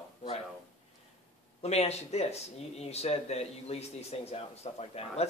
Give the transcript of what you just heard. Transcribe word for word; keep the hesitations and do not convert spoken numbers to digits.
Right. So. Let me ask you this. You, you said that you lease these things out and stuff like that. Right. Let's